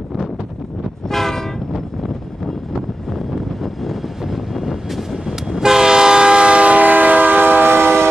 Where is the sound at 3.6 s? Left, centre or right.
Centre; by 8.1 s right.